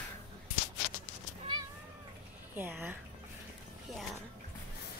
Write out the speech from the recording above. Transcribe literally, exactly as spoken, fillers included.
Yeah. Yeah.